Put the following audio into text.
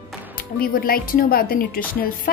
We would like to know about the nutritional